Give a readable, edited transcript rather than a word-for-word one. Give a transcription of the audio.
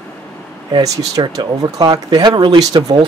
as you start to overclock. They haven't released a